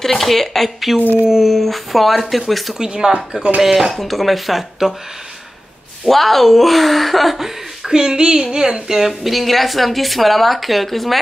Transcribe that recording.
Che è più forte questo qui di MAC come, appunto, come effetto. Wow! Quindi niente, vi ringrazio tantissimo la MAC Cosmetics.